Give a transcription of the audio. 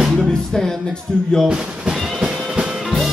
Let me stand next to your.